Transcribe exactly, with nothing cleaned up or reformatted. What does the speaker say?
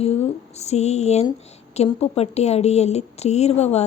U C N ಕೆಂಪು ಪಟ್ಟಿಯ ಅಡಿಯಲ್ಲಿ ತೀವ್ರವಾಗಿ.